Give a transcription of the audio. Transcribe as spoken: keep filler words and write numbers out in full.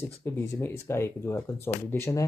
Six के बीच में इसका एक जो है कंसोलिडेशन है।